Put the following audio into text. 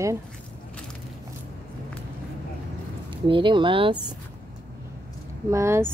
Miren, más.